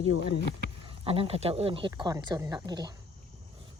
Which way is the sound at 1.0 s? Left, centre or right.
Centre.